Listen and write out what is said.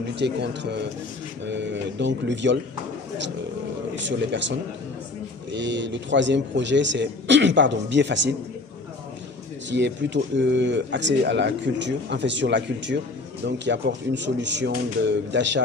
Lutter contre donc le viol sur les personnes. Et le troisième projet, c'est pardon, Billet Facile, qui est plutôt axé à la culture, en fait sur la culture, donc qui apporte une solution d'achat.